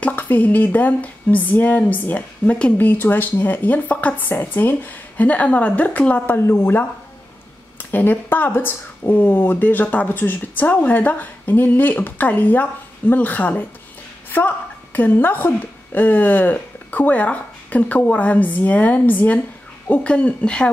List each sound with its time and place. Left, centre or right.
0.0 s speech: left
6.3 s speech: left
7.9 s a woman's voice: left